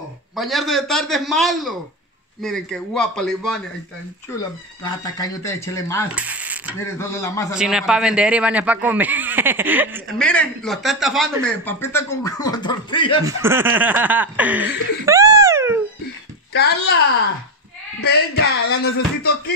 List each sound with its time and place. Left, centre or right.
0.4 s a man's voice: centre
4.8 s speech: centre
6.1 s mechanisms: centre
6.8 s a man's voice: centre
13.4 s laughter: centre
18.0 s a sound: left